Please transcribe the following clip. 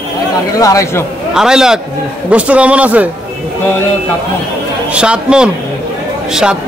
250। 2.5 লাখ। গোস্ত কেমন আছে? 7 মণ। 7 মণ। 7।